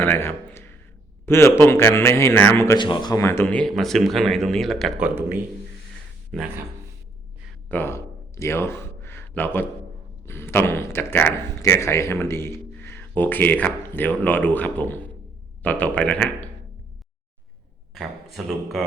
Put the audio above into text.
อะไรครับ เพื่อป้องกันไม่ให้น้ำมันกระเฉาะเข้ามาตรงนี้ มาซึมข้างในตรงนี้แล้วกัดกร่อนตรงนี้ นะครับ ก็เดี๋ยว เราก็ ต้องจัดการแก้ไขให้มันดี โอเคครับ เดี๋ยวรอดูครับผม ต่อไปนะฮะ ครับสรุปก็